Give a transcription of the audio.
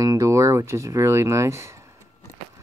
Door, which is really nice.